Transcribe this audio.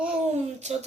Çadır.